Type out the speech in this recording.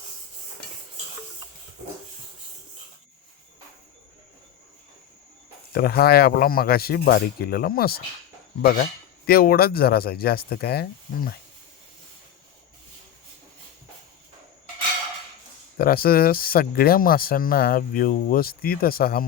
तर हा आहे आपला मगाशी बारीक केलेला मसाला. बघा तेवढाच जरासा आहे, जास्त काय नाही. तर असं सगळ्या माशांना व्यवस्थित असा हा.